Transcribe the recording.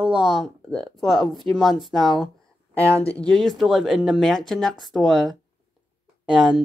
Long, for a few months now, and you used to live in the mansion next door, and.